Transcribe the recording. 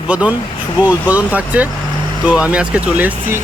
শুভ উদ্বোধন থাকছে। তো আমি আজকে চলে এসেছি।